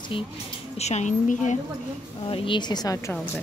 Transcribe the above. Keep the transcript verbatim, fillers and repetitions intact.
सी shine भी है और ये इसके साथ ट्राउज़र।